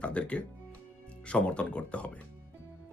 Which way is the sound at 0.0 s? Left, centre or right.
Left.